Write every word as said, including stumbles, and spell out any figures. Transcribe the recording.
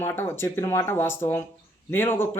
మాట చెప్పిన మాట వాస్తవం. నేను ఒక.